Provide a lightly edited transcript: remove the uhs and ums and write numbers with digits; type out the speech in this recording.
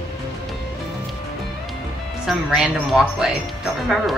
Some random walkway. Don't remember where.